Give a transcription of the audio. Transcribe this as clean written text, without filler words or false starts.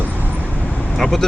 A potem